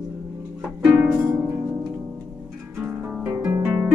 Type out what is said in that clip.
(no speech)